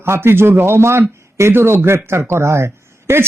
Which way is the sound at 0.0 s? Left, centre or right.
Right.